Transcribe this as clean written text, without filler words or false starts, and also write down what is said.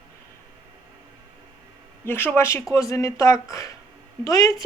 Якщо ваші кози не так дояться,